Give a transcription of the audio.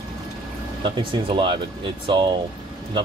Nothing seems alive. It's all...